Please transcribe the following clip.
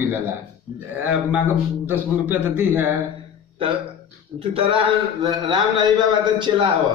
मिलेला। मांगो 10 गो रुपया तो दी है। तो तू तो राम नहीं बाबा तो चेला हो।